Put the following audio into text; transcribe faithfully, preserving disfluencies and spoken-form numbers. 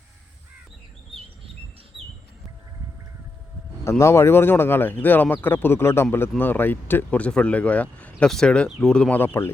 എന്നാൽ വഴി പറഞ്ഞു തുടങ്ങാല്ലേ. ഇത് എളമക്കര പുതുക്കലോട്ട് അമ്പലത്തിൽ നിന്ന് റൈറ്റ് കുറച്ച് ഫ്രണ്ടിലേക്ക് പോയാൽ ലെഫ്റ്റ് സൈഡ് ലൂർദ് മാതാ പള്ളി.